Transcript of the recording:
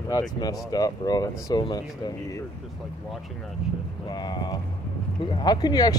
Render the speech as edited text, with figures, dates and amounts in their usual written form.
That's messed up, bro. That's so messed up. Just like watching that shit. Wow. How can you actually?